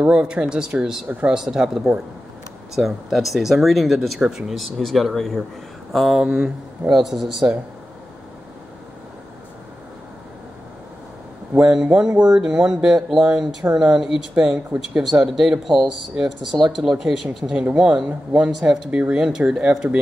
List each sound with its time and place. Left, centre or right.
0.0 s speech: centre
11.5 s speech: centre
14.3 s speech: centre
15.0 s speech: centre
17.7 s speech: centre
18.5 s speech: centre